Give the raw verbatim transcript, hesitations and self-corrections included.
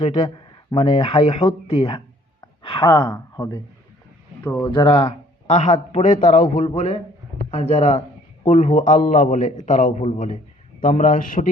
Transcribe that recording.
এটা মানে হাই হত্তি হা হবে। তো যারা আহাদ পড়ে তারাও ভুল বলে, আর যারা কুলহু আল্লাহ বলে তারাও ভুল বলে। তো আমরা সঠিক।